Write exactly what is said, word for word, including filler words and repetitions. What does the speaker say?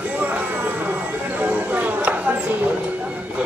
그지.